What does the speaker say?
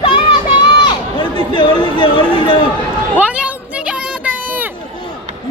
원이야, 움직여야 돼.